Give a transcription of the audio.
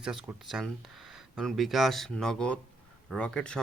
Recharge করতে চান, ধরুন বিকাশ, নগদ, রকেট সব।